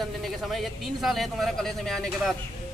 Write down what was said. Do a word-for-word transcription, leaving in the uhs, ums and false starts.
देने के समय ये तीन साल है तुम्हारा कॉलेज में आने के बाद।